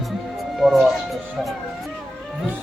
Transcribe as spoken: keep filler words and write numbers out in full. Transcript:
Koro.